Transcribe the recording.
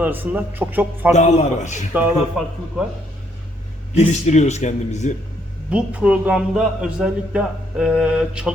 Arasında çok çok farklılık Dağlar var. Dağlar farklılık var. Geliştiriyoruz kendimizi. Bu programda özellikle.